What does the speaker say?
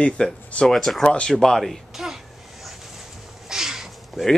It, so it's across your body. Okay. There you